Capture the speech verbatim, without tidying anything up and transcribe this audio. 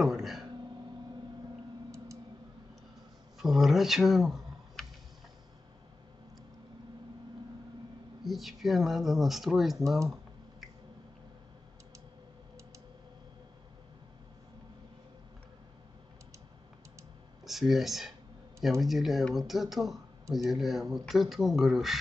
Поворачиваем. И теперь надо настроить нам связь. Я выделяю вот эту, выделяю вот эту, говорю.